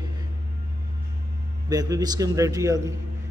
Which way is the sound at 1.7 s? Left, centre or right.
Centre.